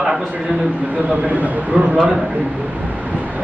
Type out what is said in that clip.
अर्को सिटिजनले त्यो तपाईँ रोड लड्यो।